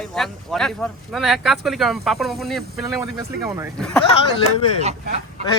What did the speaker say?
না না, এক কাজ করলি কেমন, পাপড় মাপড় নিয়ে প্লেনের মধ্যে বেসলে কেমন হয়? লেবে।